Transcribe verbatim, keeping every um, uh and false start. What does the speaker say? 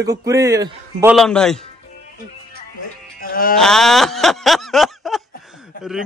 कुरै बोलाउनु भाइ।